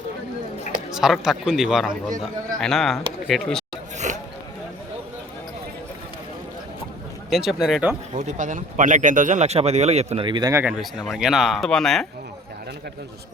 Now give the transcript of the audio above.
సరుకు తక్కువ ఉంది ఈ వారం రొంత. అయినా రేట్లు ఏం చెప్పిన రేటు? 110. 1,10,000, 1,10,000 చెప్తున్నారు. ఈ విధంగా కనిపిస్తుంది మనకి. ఏనా బాగున్నాయా? ఏడని కట్టుకొని చూసుకో.